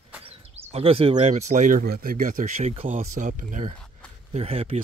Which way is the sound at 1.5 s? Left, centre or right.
Right.